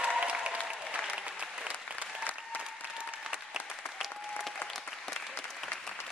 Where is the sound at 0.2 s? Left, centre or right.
Right.